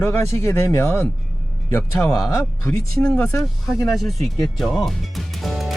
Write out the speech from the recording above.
들어가시게 되면 옆차와 부딪히는 것을 확인하실 수 있겠죠.